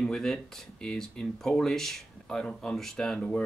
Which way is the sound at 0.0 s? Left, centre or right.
Centre.